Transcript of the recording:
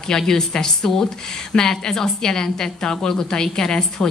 Ki a győztes szót, mert ez azt jelentette a Golgotai kereszt, hogy